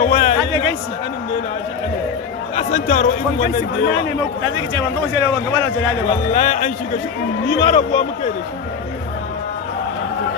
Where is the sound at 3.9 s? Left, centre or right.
Left.